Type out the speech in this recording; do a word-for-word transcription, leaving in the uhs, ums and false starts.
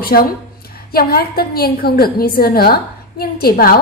Sống. Giọng hát tất nhiên không được như xưa nữa, nhưng chị bảo.